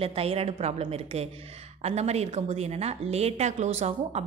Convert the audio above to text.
இல்லை thyroid problem இருக்குது, அந்த மாதிரி இருக்கும்போது என்னென்னா லேட்டாக க்ளோஸ் ஆகும்.